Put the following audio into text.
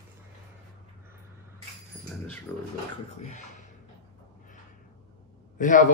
And then just really, really quickly. They have